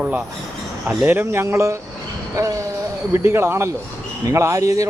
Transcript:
അല്ലേലും ഞങ്ങൾ വിഡ്ഢികളാണല്ലോ. നിങ്ങൾ ആ രീതിയിൽ.